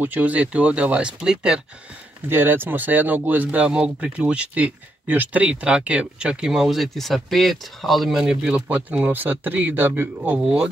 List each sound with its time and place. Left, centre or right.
0.0 s speech: right; by 1.6 s centre
2.2 s speech: right
3.6 s speech: right; by 8.2 s centre
8.2 s speech: centre
8.6 s speech: right
10.3 s speech: right